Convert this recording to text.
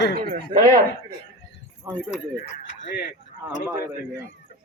तळ्यात.